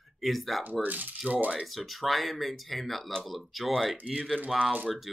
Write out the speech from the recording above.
is that word joy. So try and maintain that level of joy even while we're